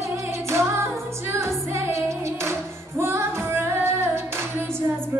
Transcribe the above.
Don't you say one word, you just.